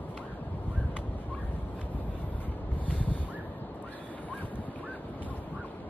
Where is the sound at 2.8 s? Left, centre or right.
Left.